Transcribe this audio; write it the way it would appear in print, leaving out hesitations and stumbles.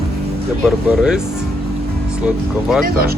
Є барбарис, сладковата.